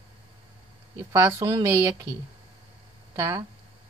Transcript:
E faço um meio aqui, tá?